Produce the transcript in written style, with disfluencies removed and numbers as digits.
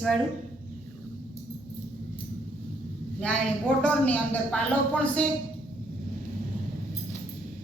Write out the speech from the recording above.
વાળું ને આ એની બોર્ડરની અંદર પાલવ પણ છે.